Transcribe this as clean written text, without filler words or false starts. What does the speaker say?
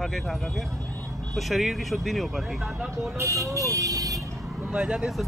खा के खा खा के, तो शरीर की शुद्धि नहीं हो पाती।